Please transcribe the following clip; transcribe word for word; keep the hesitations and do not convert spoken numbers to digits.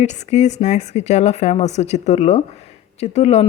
స్వీట్స్కి స్నాక్స్కి చాలా ఫేమస్ చిత్తూరులో. చిత్తూరులో.